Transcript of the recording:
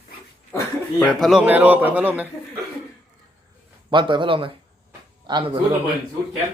เปิดพัดลมแน่โลเปิดพัดลมแน่ บอลเปิดพัดลมหน่อย อ่านไปเปิดพัดลม สูดระเบิดสูดแขน